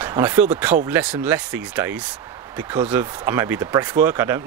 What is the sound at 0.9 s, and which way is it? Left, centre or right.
Speech, centre.